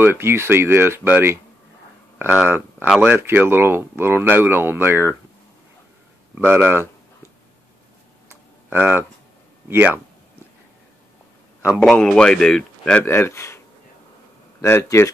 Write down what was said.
If you see this, buddy, I left you a little note on there. But yeah, I'm blown away, dude. That's just